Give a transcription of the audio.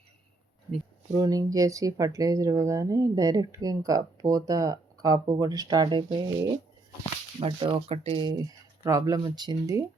Pruning చేసి fertiliser ఇవ్వగానే డైరెక్ట్గా ఇంకా పూత కాపు కూడా స్టార్ట్ అయిపోయాయి. బట్ ఒకటి ప్రాబ్లం వచ్చింది.